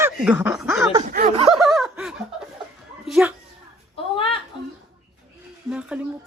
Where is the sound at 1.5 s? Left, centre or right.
Centre.